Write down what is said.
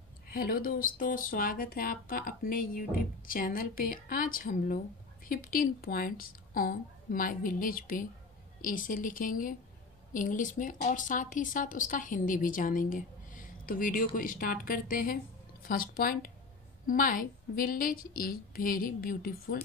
Hello दोस्तों, स्वागत है आपका अपने यूट्यूब चैनल पे। आज हम लोग 15 points on my village पे इसे लिखेंगे इंग्लिश में और साथ ही साथ उसका हिंदी भी जानेंगे। तो वीडियो को स्टार्ट करते हैं। First point, my village is very beautiful.